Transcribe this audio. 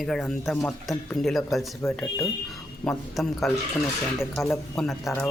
మీగడంతా మొత్తం పిండిలో కలిసిపోయేటట్టు మొత్తం కలుపుకునేసేయండి. కలుపుకున్న తర్వాత.